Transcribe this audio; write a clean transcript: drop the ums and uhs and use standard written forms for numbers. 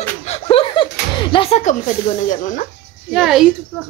ላሳካው የምፈልገው ነገር ነውና Yeah, YouTube.